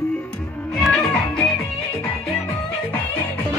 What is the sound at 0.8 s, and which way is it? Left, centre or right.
Music, centre.